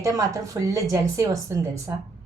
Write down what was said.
అయితే మాత్రం full jealousy వస్తుంది తెలుసా.